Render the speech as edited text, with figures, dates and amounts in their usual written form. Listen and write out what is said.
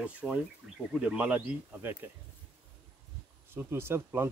On soigne beaucoup de maladies avec. Surtout cette plante.